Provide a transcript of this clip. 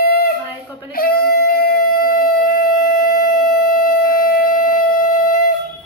ভাইয়ের কপালে দিলাম ফোঁটা, যমের দুয়ারে পড়লো কাটা, যমুনা দেয় জমকে ফোঁটা, আমি দিই আমার ভাইকে ফোঁটা।